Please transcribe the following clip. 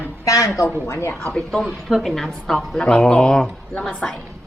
ก้างกับหัวเนี่ยเอาไปต้มเพื่อเป็นน้ำสต๊อกแล้วมากรองแล้วมาใส่